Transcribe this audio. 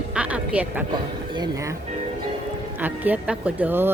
Aakyat ako. Ayan na. Akyat ako doon.